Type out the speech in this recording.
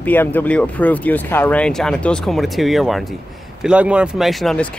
BMW approved used car range, and it does come with a 2-year warranty. If you'd like more information on this